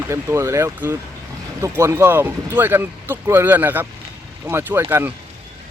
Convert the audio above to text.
เต็มตัวอยู่แล้วคือ ทุกคนก็ช่วยกันทุกครัวเรือนนะครับ ก็มาช่วยกัน